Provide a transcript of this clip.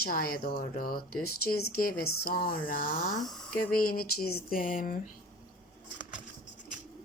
Aşağıya doğru düz çizgi ve sonra göbeğini çizdim.